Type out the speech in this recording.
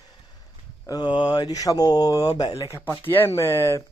Diciamo, vabbè, le KTM.